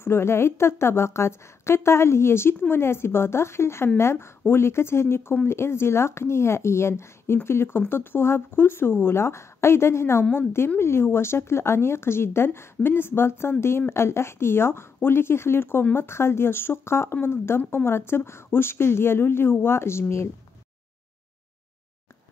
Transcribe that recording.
على عدة طبقات، قطع اللي هي جد مناسبة داخل الحمام واللي كتهنيكم الانزلاق نهائيا، يمكن لكم تضيفوها بكل سهولة. أيضا هنا منظم اللي هو شكل أنيق جدا بالنسبة لتنظيم الأحذية واللي كيخلي لكم المدخل ديال الشقة منظم ومرتب والشكل ديالو اللي هو جميل.